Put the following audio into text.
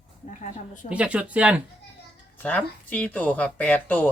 นะคะท่านผู้ชม มีจากชุดเซียน สามสี่ตัวครับแปดตัว